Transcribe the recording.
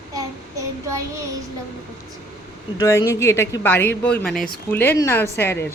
ড্রয়িংয়ে HW করছি। ড্রয়িংয়ে কি এটা কি বাড়ির বই, মানে স্কুলের না স্যারের?